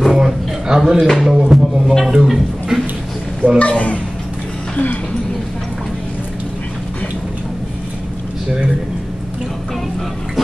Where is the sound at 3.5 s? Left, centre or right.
Left.